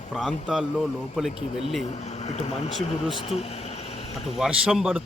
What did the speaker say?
ప్రాంతాల్లో లోపలికి వెళ్ళి ఇటు మంచు కురుస్తూ అటు వర్షం పడుతూ.